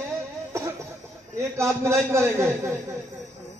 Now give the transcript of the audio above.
एक आदमी नहीं करेंगे।